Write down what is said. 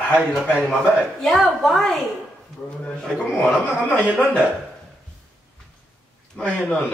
Hiding a pen in my bag. Yeah, why? Like, come on, I'm not hearing none of that. I'm not hearing none of that.